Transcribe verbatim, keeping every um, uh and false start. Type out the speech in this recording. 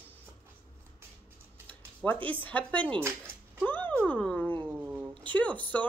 What is happening? Hmm, Two of Swords.